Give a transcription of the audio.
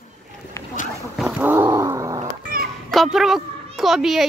Kao prvo, Kobi je.